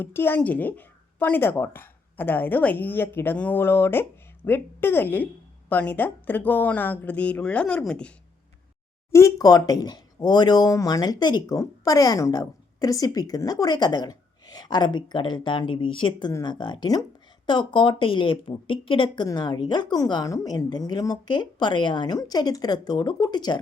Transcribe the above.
105-ൽ പണിത കോട്ട. അതായത് വലിയ കിടങ്ങുകളോടെ വെട്ടുകല്ലിൽ പണിത ത്രികോണാകൃതിയിലുള്ള നിർമ്മിതി. ഈ കോട്ടയിലെ ഓരോ മണൽത്തരിക്കും പറയാനുണ്ടാകും ത്രസിപ്പിക്കുന്ന കുറേ കഥകൾ. അറബിക്കടൽ താണ്ടി വീശിയെത്തുന്ന കാറ്റിനും കോട്ടയിലെ പൂട്ടിക്കിടക്കുന്ന അഴികൾക്കും കാണും എന്തെങ്കിലുമൊക്കെ പറയാനും ചരിത്രത്തോട് കൂട്ടിച്ചേർക്കാനും.